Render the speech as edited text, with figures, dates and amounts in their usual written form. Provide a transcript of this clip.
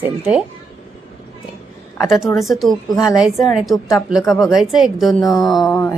ते. आता थोडंसं तूप घालायचं आणि तूप तापलं का बघायचं एक दोन.